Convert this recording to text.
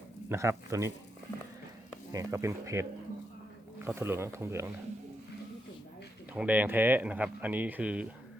นะครับ ตัวนี้ เนี่ยก็เป็นเพจ ก็ทองเหลืองทองเหลืองนะ ทองแดงแท้นะครับ อันนี้คือ